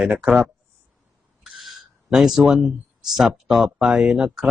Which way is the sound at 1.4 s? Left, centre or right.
Centre.